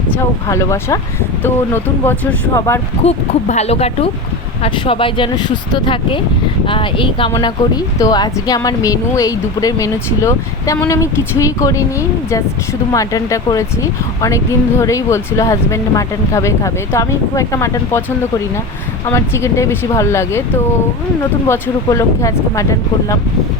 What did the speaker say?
ও ভালোবাসা। তো নতুন বছর সবার খুব খুব ভালো কাটুক আর সবাই যেন সুস্থ থাকে, এই কামনা করি। তো আজকে আমার মেনু, এই দুপুরের মেনু ছিল, তেমন আমি কিছুই করিনি, জাস্ট শুধু মাটনটা করেছি। অনেক দিন ধরেই বলছিল হাজব্যান্ড মাটন খাবে খাবে, তো আমি খুব একটা মাটন পছন্দ করি না, আমার চিকেনটাই বেশি ভালো লাগে। তো নতুন বছর উপলক্ষে আজকে মাটন করলাম।